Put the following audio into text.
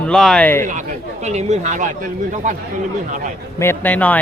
ร้อย ตัวนี้ 10,500 ตัวนี้ 12,000 ตัวนี้ 10,500 เมตรน้อยๆ